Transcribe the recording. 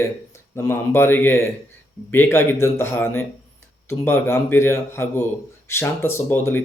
ನಮ್ಮ ಅಂಬಾರಿಗೆ ಬೇಕಾಗಿದ್ದಂತಹ ಆನೆ. ತುಂಬ ಗಾಂಭೀರ್ಯ ಹಾಗೂ ಶಾಂತ ಸ್ವಭಾವದಲ್ಲಿ.